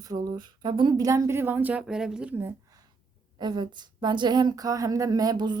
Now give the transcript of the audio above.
Olur? Ya bunu bilen biri bana cevap verebilir mi? Evet. Bence hem K hem de M bozulur.